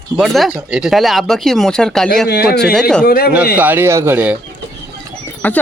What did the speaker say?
বড়দা, তাহলে আব্বা কি মোচার কালিয়া করছে, তাই তো? না, কালিয়া করে। আচ্ছা।